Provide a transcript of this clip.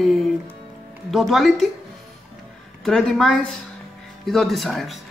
Dos Duality, tres Demise y dos Desires.